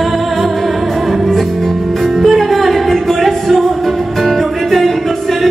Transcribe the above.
Para darte el corazón, no pretendo ser.